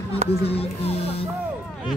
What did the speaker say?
Sangat disayangkan.